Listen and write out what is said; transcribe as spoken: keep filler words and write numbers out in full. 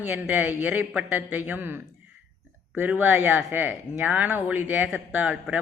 என்ற இறைப்பட்டத்தையும் பெறுவாயாக. ஞான ஒளி தேகத்தால்.